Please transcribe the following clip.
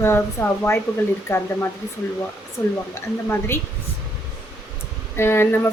வாய்ப்புகள் இருக்குது, அந்த மாதிரி சொல்லுவாங்க. அந்த மாதிரி நம்ம.